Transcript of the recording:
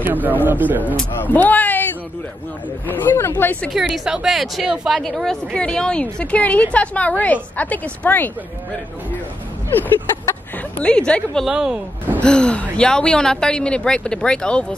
Camera down. We don't do that. Boys, We don't do that. We don't do that. He want to play security so bad. Chill before I get the real security on you. Security, he touched my wrist. I think it's sprained. Leave Jacob alone. You all, we on our 30-minute break, but the break over.